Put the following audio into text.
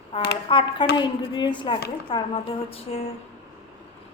আর 8খানা ingredients লাগবে। তার মধ্যে হচ্ছে